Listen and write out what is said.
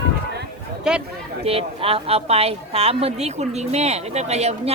เจ็ด เจ็ด เอาไป ถามเพิ่นที่คุณหญิงแม่ก็จะกระยา